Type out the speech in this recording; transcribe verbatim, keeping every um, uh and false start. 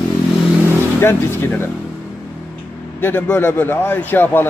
Ken tiskinirim. Dedim böyle böyle ay şey yapalım.